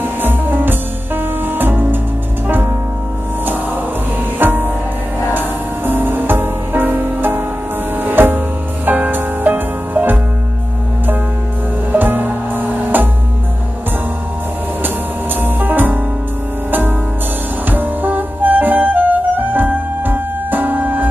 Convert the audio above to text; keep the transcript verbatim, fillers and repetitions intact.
(no speech)